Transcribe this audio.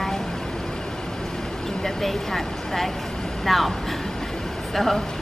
In the daytime, like now. So.